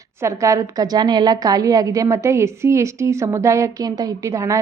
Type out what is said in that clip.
ಸರ್ಕಾರದ ಖಜಾನೆ ಎಲ್ಲ ಖಾಲಿಯಾಗಿದೆ ಮತ್ತು SC ST ಸಮುದಾಯಕ್ಕೆ ಅಂತ ಇಟ್ಟಿದ್ದ ಹಣ.